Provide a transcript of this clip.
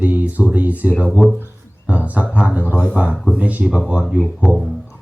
สุรีศิรวุฒิซักผ้า100 บาท คุณแม่ชีบางออนอยู่คง